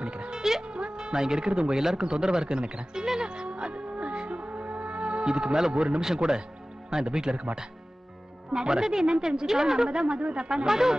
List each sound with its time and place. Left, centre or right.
0.0 s music: right
0.4 s music: centre
0.7 s speech: right
1.8 s speech: centre
2.0 s music: right
5.2 s speech: right
8.5 s speech: right
9.9 s speech: right